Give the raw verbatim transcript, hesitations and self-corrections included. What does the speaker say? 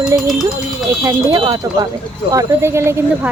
করলে কিন্তু এখান দিয়ে অটো পাবে। অটোতে গেলে কিন্তু।